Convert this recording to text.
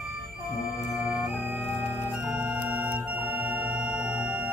(no speech)